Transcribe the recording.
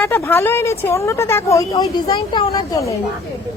একটা ভালো এনেছি, অন্যটা দেখো, ওই ডিজাইনটা ওনার জন্য।